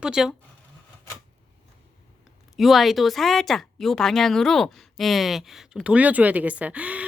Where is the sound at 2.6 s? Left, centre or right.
Centre.